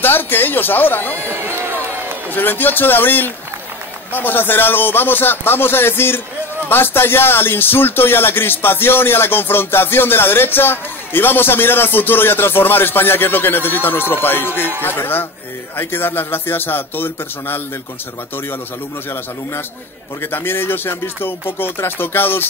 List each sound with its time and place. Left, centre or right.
0.0 s speech: left
1.2 s run: right
2.3 s speech: left
20.2 s speech: left